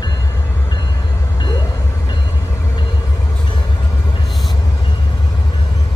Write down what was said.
(no speech)